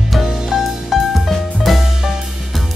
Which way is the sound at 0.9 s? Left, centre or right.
Centre.